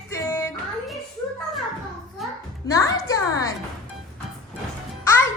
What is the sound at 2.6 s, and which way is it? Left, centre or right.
Speech, centre.